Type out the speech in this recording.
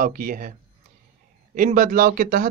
किए हैं। इन बदलाव के तहत।